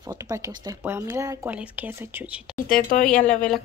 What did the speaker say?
Foto para que ustedes puedan mirar cuál es que es el chuchito. Y usted todavía le ve la